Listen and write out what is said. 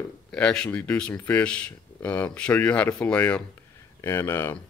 Actually do some fish, show you how to fillet them, and